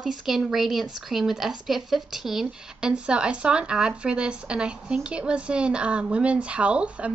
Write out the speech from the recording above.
Skin Radiance Cream with SPF 15. And so I saw an ad for this, and I think it was in Women's Health. I'm